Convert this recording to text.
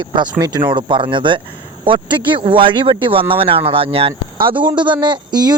Press മീറ്റിനോട് പറഞ്ഞത്. ഒറ്റയ്ക്ക് വഴിവെട്ടി വന്നവനാണടാ ഞാൻ. അതുകൊണ്ട് തന്നെ ഈ